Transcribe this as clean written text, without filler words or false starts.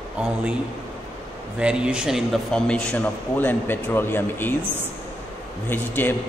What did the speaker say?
Only variation in the formation of coal and petroleum is vegetable.